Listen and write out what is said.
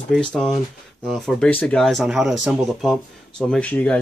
Based on for basic guys on how to assemble the pump, so make sure you guys